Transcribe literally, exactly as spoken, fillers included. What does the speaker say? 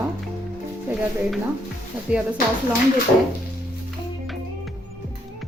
सगळ्या ब्रेडला. तर ती आता सॉस लावून घेते.